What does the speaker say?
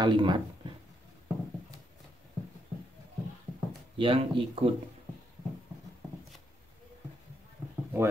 Kalimat yang ikut.